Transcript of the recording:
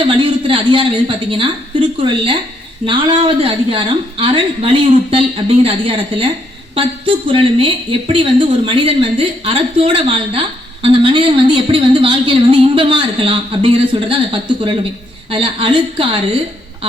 வலியுறுத்துற அதிகாரம் எது பார்த்தீங்கன்னா திருக்குறள்ல 4வது அதிகாரம் அறன் வலியுறுத்தல் அப்படிங்கிற அதிகாரத்துல 10 குறளுமே எப்படி வந்து ஒரு மனிதன் வந்து அறத்தோட வாழ்ந்தா அந்த மனிதன் வந்து எப்படி வந்து வாழ்க்கையில வந்து இன்பமா இருக்கலாம் அப்படிங்கிறத சொல்றது அந்த 10 குறளுமே. அதுல அழுக்காறு,